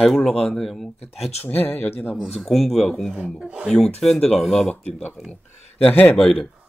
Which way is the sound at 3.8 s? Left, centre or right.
Centre.